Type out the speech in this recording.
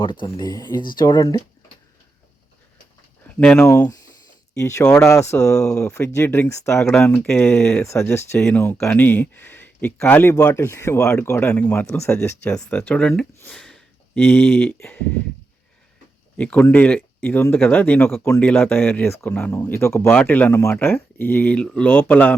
పడుతుంది. ఇది చూడండి, నేను ఈ సోడాస్, ఫిజ్జీ డ్రింక్స్ తాగడానికే సజెస్ట్ చేయను, కానీ ఈ ఖాళీ బాటిల్ని వాడుకోవడానికి మాత్రం సజెస్ట్ చేస్తా. చూడండి, ఈ ఈ కుండీ ఇది ఉంది కదా, దీని ఒక కుండీలా తయారు చేసుకున్నాను. ఇది ఒక బాటిల్ అన్నమాట. ఈ లోపల.